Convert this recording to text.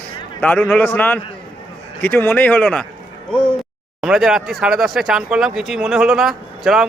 দারুণ হলো স্নান, কিছু মনেই হলো না। আমরা যে রাত্রি 10:30টায় চান করলাম কিছুই মনে হলো না। চলাম।